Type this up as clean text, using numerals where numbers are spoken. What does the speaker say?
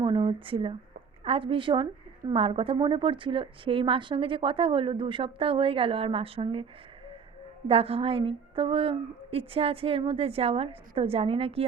মনে হচ্ছিল। আজ ভীষণ মার কথা মনে পড়ছিল। সেই মার সঙ্গে যে কথা হলো 2 সপ্তাহ হয়ে গেল, আর মার সঙ্গে দেখা হয়নি। তবু ইচ্ছা আছে এর মধ্যে যাওয়ার, তো জানি না কি।